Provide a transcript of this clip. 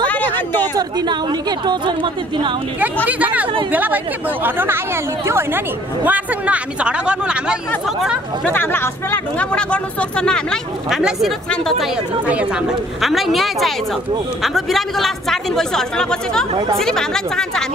Torture दिन आउने के, टर्चर मात्रै दिन आउने। एकजना भेला भए के हटाउन आइहाल्ने त्यो होइन नि। उहाँहरूसँग न हामी झगडा गर्नु हामीलाई सोध्छ, न त हामीलाई हस्पिटलमा ढुङ्गा मुढा गर्नु सोध्छ, न हामीलाई सिर्फ शान्त चाहिएको छ, हामीलाई न्याय चाहिएको छ। हाम्रो बिरामीको लास 4 दिन भइसक्यो हस्पिटलमा बसेको, सिर्फ हामीलाई चाहन्छ हामी।